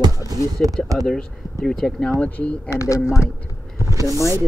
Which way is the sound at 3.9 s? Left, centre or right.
Right.